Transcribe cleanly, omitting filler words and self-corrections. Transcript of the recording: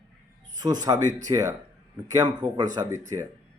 શું સાબિત થયા, કેમ ફોકળ સાબિત થયા?